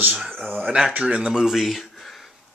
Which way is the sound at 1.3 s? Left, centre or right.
Centre.